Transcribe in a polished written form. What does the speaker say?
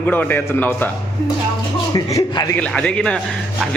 కూడా వంట చేస్తుంది నవ్వుతా. అది అదే.